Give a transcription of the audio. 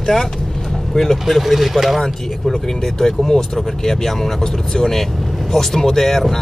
Quello che vedete qua davanti è quello che viene detto ecomostro, perché abbiamo una costruzione postmoderna.